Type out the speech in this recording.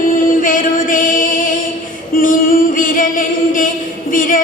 വെറുതെ നിൻ വിരലെന്റെ വിരൽ.